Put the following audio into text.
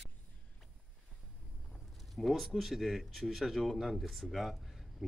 もう少しで駐車場なんですが、